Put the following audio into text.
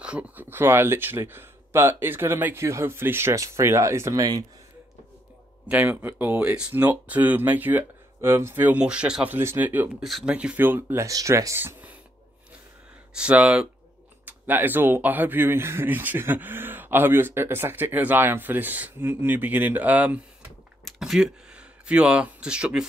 cry literally. But it's going to make you hopefully stress free. That is the main game of it all. It's not to make you feel more stressed after listening. It's to make you feel less stressed. So that is all. I hope you're as ecstatic as I am for this new beginning. If you are, just drop your